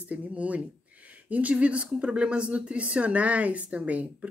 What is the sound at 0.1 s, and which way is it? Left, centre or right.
Speech, right.